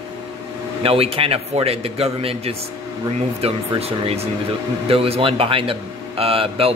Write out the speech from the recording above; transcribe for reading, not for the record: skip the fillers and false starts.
No, we can't afford it. The government just removed them for some reason. There was one behind the Bell.